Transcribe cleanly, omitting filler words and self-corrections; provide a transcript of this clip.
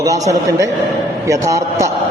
യോഗാസനത്തിന്റെ യഥാർത്ഥ